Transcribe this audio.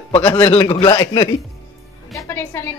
Pakasal lang kog lain oy. Dapat ay salin.